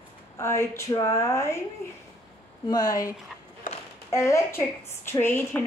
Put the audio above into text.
I try my electric straightener.